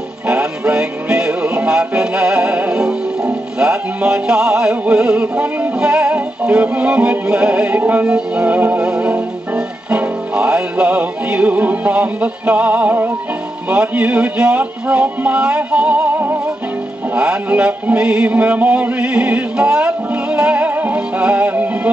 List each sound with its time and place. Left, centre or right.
0.3 s music: centre